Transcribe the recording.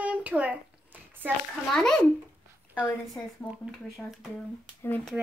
Room tour. So come on in. Oh, this says welcome to Rochelle's room. I meant to.